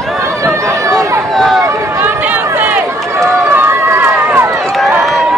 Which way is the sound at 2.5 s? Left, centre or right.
Right.